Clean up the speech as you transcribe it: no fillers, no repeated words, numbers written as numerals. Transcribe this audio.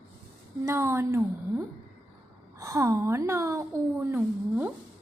นอหนู หอนออูหนู